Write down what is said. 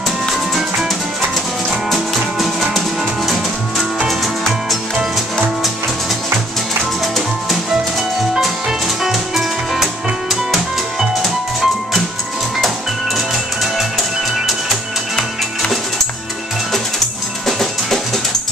(no speech)